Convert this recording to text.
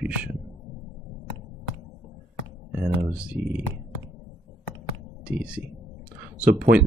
N of Z dz. So 0.